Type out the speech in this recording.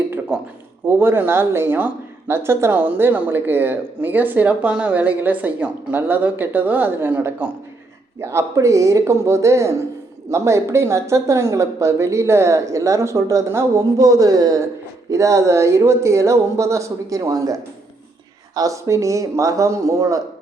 இருக்கோம். ஒவ்வொரு நாள்லேயும் நட்சத்திரம் வந்து நம்மளுக்கு மிக சிறப்பான வேலைகளை செய்யும். நல்லதோ கெட்டதோ அதில் நடக்கும். அப்படி இருக்கும்போது நம்ம எப்படி நட்சத்திரங்களை இப்போ வெளியில் எல்லோரும் சொல்கிறதுனா 9 இதை அதை 27 9ஆக சுருக்கிடுவாங்க. அஸ்வினி, மகம், மூல.